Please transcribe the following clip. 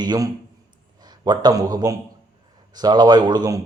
வட்ட முகமும் சாலவாய் ஒழுகும்.